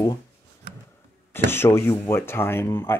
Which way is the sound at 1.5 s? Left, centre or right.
Centre.